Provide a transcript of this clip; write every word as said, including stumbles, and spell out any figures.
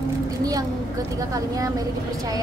Ini yang ketiga kalinya Meli dipercaya.